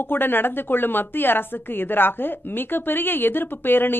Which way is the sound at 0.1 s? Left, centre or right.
Left.